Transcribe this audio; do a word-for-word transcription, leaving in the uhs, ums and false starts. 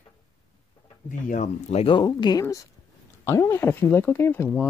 The um, Lego games. I only had a few Lego games, like one.